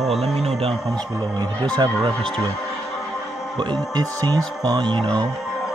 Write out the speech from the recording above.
Let me know down in the comments below if it does have a reference to it. But it seems fun, you know.